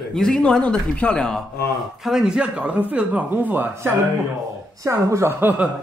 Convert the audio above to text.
你这一弄还弄得挺漂亮啊！啊，看来你这样搞得还费了不少功夫啊，下了不少。